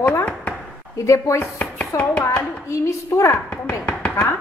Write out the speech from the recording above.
E depois só o alho e misturar também, tá?